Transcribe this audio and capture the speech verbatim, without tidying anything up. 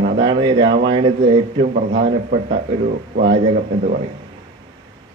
അതാണ് രാമായണത്തിലെ ഏറ്റവും പ്രധാനപ്പെട്ട ഒരു വാചകം എന്ന് പറയും.